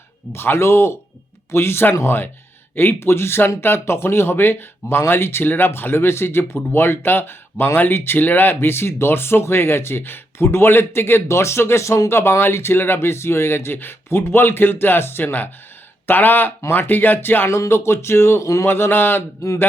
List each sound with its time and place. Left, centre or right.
0.3 s speech: left
17.5 s speech: left
19.4 s speech: left